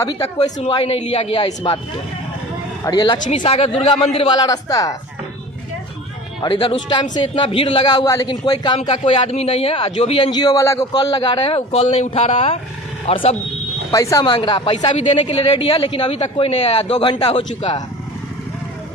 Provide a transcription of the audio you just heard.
अभी तक कोई सुनवाई नहीं लिया गया इस बात पे। और ये लक्ष्मी सागर दुर्गा मंदिर वाला रास्ता है और इधर उस टाइम से इतना भीड़ लगा हुआ है, लेकिन कोई काम का कोई आदमी नहीं है। और जो भी एनजीओ वाला को कॉल लगा रहे हैं वो कॉल नहीं उठा रहा है और सब पैसा मांग रहा है। पैसा भी देने के लिए रेडी है, लेकिन अभी तक कोई नहीं आया। 2 घंटा हो चुका है।